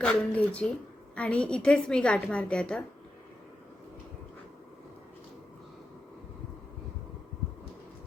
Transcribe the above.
काढून घ्यायची आणि इथेच मी गाठ मारते आता.